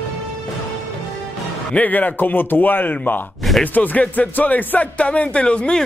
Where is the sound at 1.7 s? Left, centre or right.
Left.